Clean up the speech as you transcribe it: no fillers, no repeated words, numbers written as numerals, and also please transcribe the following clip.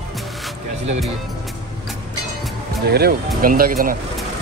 कैसी लग रही है, देख रहे हो गंदा कितना।